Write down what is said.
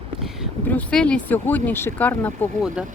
В Брюсселі сьогодні шикарна погода.